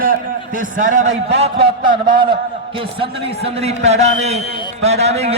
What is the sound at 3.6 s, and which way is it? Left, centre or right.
A man's voice, right.